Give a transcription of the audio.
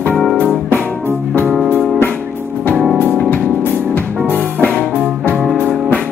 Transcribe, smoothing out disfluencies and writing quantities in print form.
(no speech)